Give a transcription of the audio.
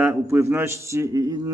Upływności i inne.